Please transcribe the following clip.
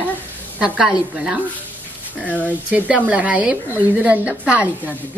தக்காளி பழம், செத்த மிளகாயை இது ரெண்டும் தாளிக்கிறதுக்கு.